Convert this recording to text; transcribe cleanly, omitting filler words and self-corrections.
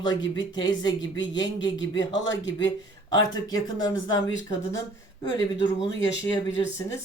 Abla gibi, teyze gibi, yenge gibi, hala gibi artık yakınlarınızdan bir kadının böyle bir durumunu yaşayabilirsiniz.